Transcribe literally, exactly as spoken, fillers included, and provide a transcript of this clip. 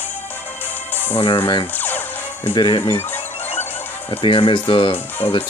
Oh, never mind. It did hit me. I think I missed the other